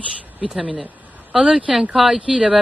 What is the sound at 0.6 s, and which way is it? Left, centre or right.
Speech, right.